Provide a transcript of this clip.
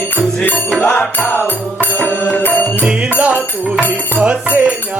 तुझी तुला ठाऊक. लीला तुझी असे.